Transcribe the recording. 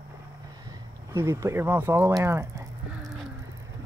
Evie, put your mouth all the way on it.